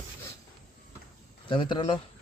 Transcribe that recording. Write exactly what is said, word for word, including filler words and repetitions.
तर मित्रांनो.